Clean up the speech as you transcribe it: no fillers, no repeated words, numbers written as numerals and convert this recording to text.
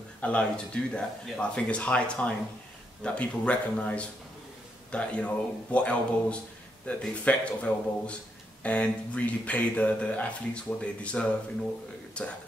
Allow you to do that. Yeah. But I think it's high time that people recognize that, you know, what elbows, the effect of elbows, and really pay the athletes what they deserve in order to.